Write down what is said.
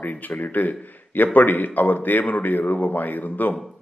அப்படின்னு சொல்லிட்டு, எப்படி அவர் தேவனுடைய ரூபமாய் இருந்தும்.